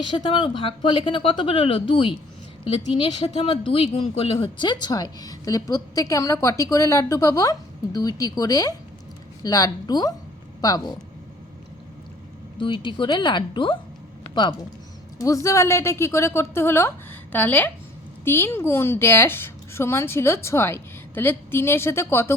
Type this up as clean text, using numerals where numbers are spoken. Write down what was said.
সাথে আমার ভাগফল এখানে কত বেরোলো? 2। তাহলে 3-এর সাথে আমার 2 গুণ করলে হচ্ছে 6। তাহলে প্রত্যেকে আমরা কটি করে লাড্ডু পাবো? 2টি করে লাড্ডু পাবো, 2টি করে লাড্ডু পাবো। বুঝতে পারলে এটা কি করে করতে হলো? তাহলে 3 গুণ ড্যাশ সমান ছিল 6, তাহলে 3-এর সাথে কত